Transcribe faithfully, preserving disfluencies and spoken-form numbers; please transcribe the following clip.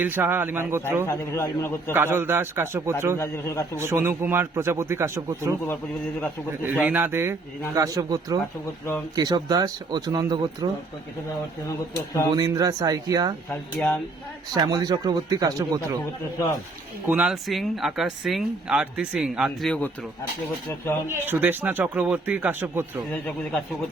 সাহা আলিমান গোত্র, কাজল দাস কাশ্যপ গোত্র, সোনু কুমার প্রজাপতি কাশ্যপ গোত্র, রীনা দে কাশ্যপ গোত্র, কেশব দাস অচ্যুনন্দ গোত্র, বনীন্দ্রা সাইকিয়া, শ্যামলী চক্রবর্তী কাশ্যপ গোত্র, কুনাল সিং, আকাশ সিং, আরতি সিং আত্রেয় গোত্র, সুদেষ্ণা চক্রবর্তী কাশ্যপ গোত্র। কাশ্যপ।